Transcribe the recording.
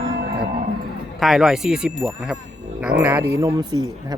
ครับ ท้าย140บวกนะครับ หนังหนาดีนมสีนะครับ